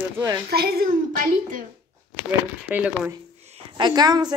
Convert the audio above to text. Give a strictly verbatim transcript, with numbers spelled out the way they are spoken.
Parece un palito. Bueno, ahí lo come. Acá vamos a